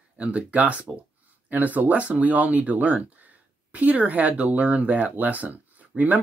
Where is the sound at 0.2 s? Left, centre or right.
Right.